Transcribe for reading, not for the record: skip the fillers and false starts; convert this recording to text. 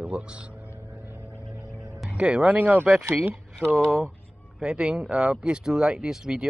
It works. Okay, running out of battery, so if anything, please do like this video.